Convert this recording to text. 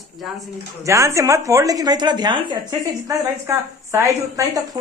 जान से नहीं फोड़, जान से मत फोड़, लेकिन भाई थोड़ा ध्यान से अच्छे से, जितना भाई इसका साइज उतना ही तक।